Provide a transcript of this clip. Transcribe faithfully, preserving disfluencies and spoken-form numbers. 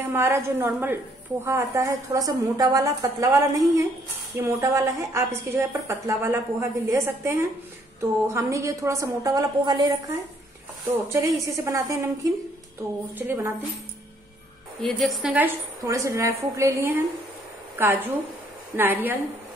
हमारा जो नॉर्मल पोहा आता है, थोड़ा सा मोटा वाला, पतला वाला नहीं है, ये मोटा वाला है। आप इसकी जगह पर पतला वाला पोहा भी ले सकते हैं। तो हमने ये थोड़ा सा मोटा वाला पोहा ले रखा है। तो चलिए इसी से बनाते हैं नमकीन। तो चलिए बनाते हैं। ये देख सकते हैं गाइस, थोड़े से ड्राई फ्रूट ले लिए हैं, काजू, नारियल।